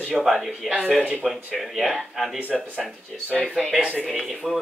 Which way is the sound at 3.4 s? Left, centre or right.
Centre.